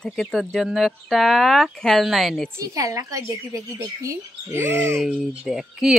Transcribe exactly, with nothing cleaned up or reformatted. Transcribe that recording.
থেকে তোর জন্য একটা খেলনা এনেছি। কি খেলনা? কই দেখি দেখি দেখি। এই দেখ কি।